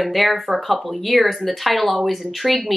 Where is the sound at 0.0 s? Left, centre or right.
Centre.